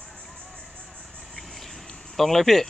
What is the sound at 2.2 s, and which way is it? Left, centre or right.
Speech, centre.